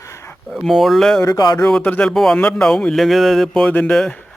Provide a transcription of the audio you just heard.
മുകളിൽ ഒരു കാട് രൂപത്തിൽ ചിലപ്പോൾ വന്നിട്ടുണ്ടാവും. ഇല്ലെങ്കിൽ ഇതിപ്പോൾ ഇതിന്റെ